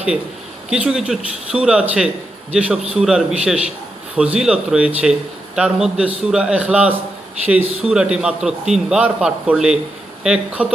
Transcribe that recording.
কিছু কিছু সূরা আছে যেসব সূরার বিশেষ ফজিলত রয়েছে। তার মধ্যে সূরা ইখলাস, সেই সূরাটি মাত্র তিনবার পাঠ করলে এক খতম।